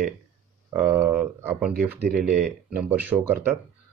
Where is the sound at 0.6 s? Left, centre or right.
Centre.